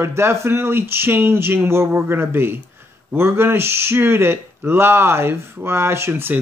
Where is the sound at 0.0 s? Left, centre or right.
Right.